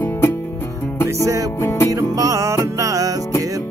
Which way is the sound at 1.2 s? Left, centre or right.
Right.